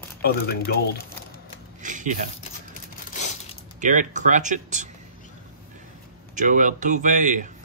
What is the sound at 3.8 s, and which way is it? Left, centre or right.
Speech, right.